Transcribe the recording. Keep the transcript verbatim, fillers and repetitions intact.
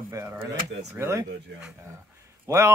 Bad, are they? Really? Though, John. Yeah. Well.